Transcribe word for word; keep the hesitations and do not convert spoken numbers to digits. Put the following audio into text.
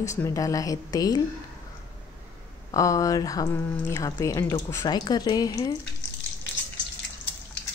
उसमें डाला है तेल और हम यहाँ पे अंडों को फ्राई कर रहे हैं।